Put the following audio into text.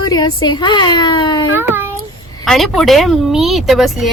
Say hi. आणि पुढे मी इथे बसली.